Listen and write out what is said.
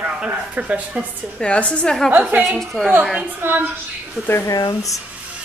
Professionals do. Yeah, this isn't how professionals color hair. Thanks, Mom. With their hands.